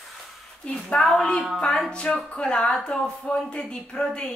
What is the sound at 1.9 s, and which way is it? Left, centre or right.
Speech, left.